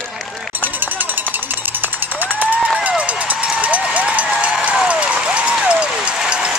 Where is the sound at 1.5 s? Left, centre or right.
Right.